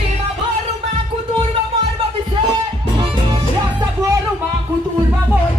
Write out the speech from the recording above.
Bo ruman ku tur bo amor, bo bis'é. Brasa bo ruman ku tur bo amor,